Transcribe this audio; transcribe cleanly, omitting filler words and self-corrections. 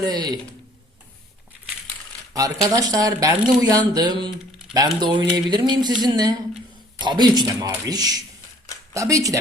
Oley. Arkadaşlar, ben de uyandım. Ben de oynayabilir miyim sizinle? Tabii ki de Maviş. Tabii ki de.